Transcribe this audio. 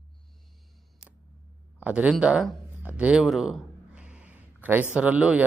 ಅದರಿಂದ ದೇವರು ಕ್ರೈಸ್ತರಲ್ಲೂ.